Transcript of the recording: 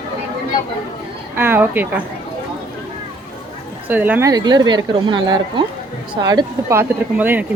ஓகேக்கா. ஸோ இது எல்லாமே ரெகுலர் வேருக்கு ரொம்ப நல்லாயிருக்கும். ஸோ அடுத்தது பார்த்துட்டு இருக்கும்போதே எனக்கு.